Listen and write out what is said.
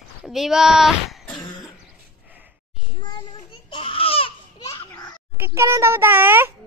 بیبا۔ کیا کریندا ودا ہے؟